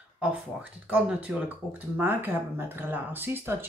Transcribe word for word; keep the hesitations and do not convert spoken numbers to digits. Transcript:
Afwachten. Het kan natuurlijk ook te maken hebben met relaties, dat je